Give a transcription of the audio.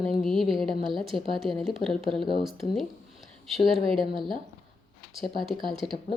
మనం గీ వేయడం వల్ల చపాతీ అనేది పొరలు పొరలుగా వస్తుంది. షుగర్ వేయడం వల్ల చపాతీ కాల్చేటప్పుడు.